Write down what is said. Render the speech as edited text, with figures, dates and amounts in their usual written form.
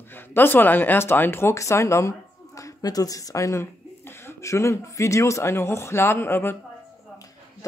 Das soll ein erster Eindruck sein, damit es einen schönen Videos eine hochladen, aber.